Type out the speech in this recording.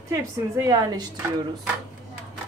Tepsimize yerleştiriyoruz.